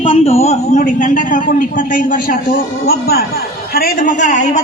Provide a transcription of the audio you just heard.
ಬಂದು ನೋಡಿ, ಗಂಡ ಕಳ್ಕೊಂಡು 25 ವರ್ಷ ಆತು. ಒಬ್ಬ ಹರೇದ ಮಗ 50.